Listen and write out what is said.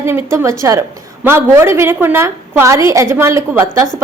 నిమిత్తం వచ్చారు. మా గోడు వినకుండా క్వారీ యజమానులకు వత్తాసు.